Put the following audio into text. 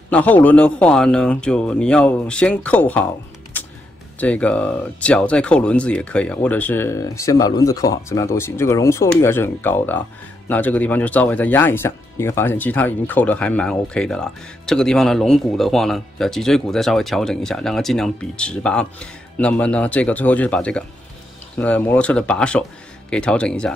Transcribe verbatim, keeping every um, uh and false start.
那后轮的话呢，就你要先扣好这个脚，再扣轮子也可以啊，或者是先把轮子扣好，怎么样都行。这个容错率还是很高的啊。那这个地方就稍微再压一下，你会发现其实它已经扣的还蛮 OK 的啦。这个地方呢，龙骨的话呢，要脊椎骨再稍微调整一下，让它尽量笔直吧啊。那么呢，这个最后就是把这个呃摩托车的把手给调整一下。